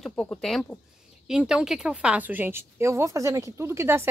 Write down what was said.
Pouco tempo. Então, o que que eu faço, gente? Eu vou fazendo aqui tudo que dá certo.